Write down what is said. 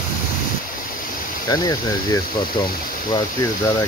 Конечно, здесь потом квартиры дорогие.